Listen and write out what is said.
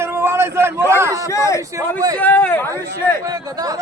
वाढायचं. 2200. 2200. 2200.